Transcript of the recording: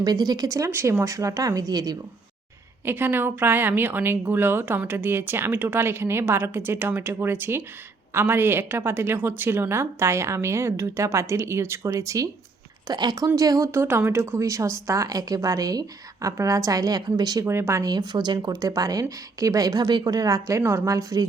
বেঁধে রেখেছিলাম সেই মশলাটা আমি দিয়ে দিব। এখানেও প্রায় আমি অনেকগুলো টমেটো দিয়েছি। আমি টোটাল এখানে 12 কেজি টমেটো করেছি। আমার এই একটা পাতিলে হচ্ছিল না, তাই আমি দুইটা পাতিল ইউজ করেছি। তো এখন যেহেতু টমেটো খুবই সস্তা একেবারেই, আপনারা চাইলে এখন বেশি করে বানিয়ে ফ্রোজেন করতে পারেন, কিংবা এভাবে করে রাখলে নর্মাল ফ্রিজ।